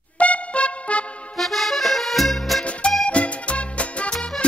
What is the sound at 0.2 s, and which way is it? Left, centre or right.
Music, left.